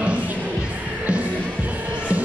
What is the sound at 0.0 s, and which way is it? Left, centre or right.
Music, right.